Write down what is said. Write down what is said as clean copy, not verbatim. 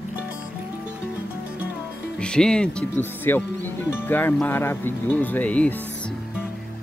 Gente do céu, que lugar maravilhoso é esse?